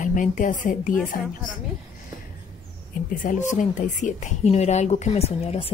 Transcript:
Realmente hace 10 años. Empecé a los 37 y no era algo que me soñara hacer.